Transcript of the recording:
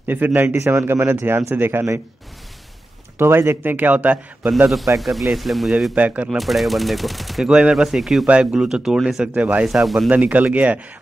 या फिर 97 का, मैंने ध्यान से देखा नहीं। तो भाई देखते हैं क्या होता है। बंदा तो पैक कर लिया, इसलिए मुझे भी पैक करना पड़ेगा बंदे को, क्योंकि भाई मेरे पास एक ही उपाय है, ग्लू तो तोड़ नहीं सकते। भाई साहब बंदा निकल गया है।